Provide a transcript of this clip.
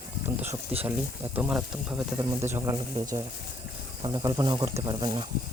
অত্যন্ত শক্তিশালী। এত মারাত্মকভাবে তাদের মধ্যে ঝগড়া লাগবে যে আপনি কল্পনাও করতে পারবেন না।